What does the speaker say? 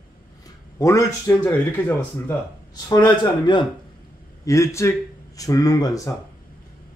오늘 주제는 제가 이렇게 잡았습니다. 선하지 않으면 일찍 죽는 관상.